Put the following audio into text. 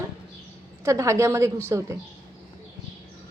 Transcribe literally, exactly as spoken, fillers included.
त्या धाग्यामध्ये घुसवते.